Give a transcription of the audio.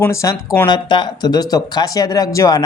સંત કોણ હતા? તો દોસ્તો, ખાસ યાદ રાખજો. આના.